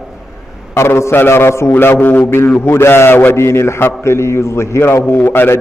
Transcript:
أرسل رسوله بالهدى ودين الحق ليظهره على.